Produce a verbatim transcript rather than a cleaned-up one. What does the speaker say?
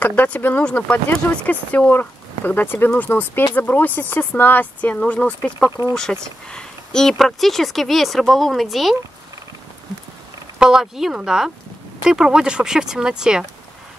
Когда тебе нужно поддерживать костер, когда тебе нужно успеть забросить все снасти, нужно успеть покушать. И практически весь рыболовный день, половину, да, ты проводишь вообще в темноте.